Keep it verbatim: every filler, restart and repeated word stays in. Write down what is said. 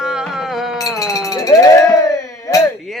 ఏ.